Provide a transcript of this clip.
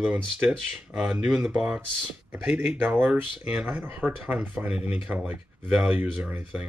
Lilo and Stitch, new in the box. I paid $8 and I had a hard time finding any kind of like values or anything.